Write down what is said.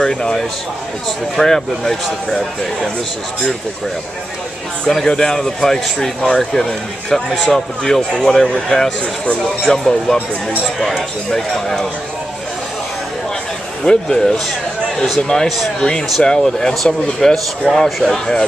Very nice. It's the crab that makes the crab cake, and this is beautiful crab. I'm going to go down to the Pike Street Market and cut myself a deal for whatever passes for jumbo lump in these parts and make my own. With this is a nice green salad and some of the best squash I've had.